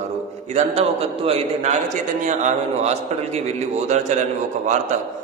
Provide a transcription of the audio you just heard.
ఇదంతా ఒకెత్తు అయితే నాగచైతన్య ఆమెను హాస్పిటల్కి వెళ్లి ఓదార్చాడని ఒక వార్త.